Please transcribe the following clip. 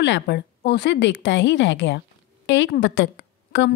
Leopard उसे देखता ही रह गया। एक बतख कम।